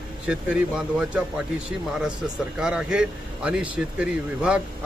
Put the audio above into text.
शेतकरी बांधवाच्या पाठीशी महाराष्ट्र सरकार आहे आणि शेतकरी विभाग.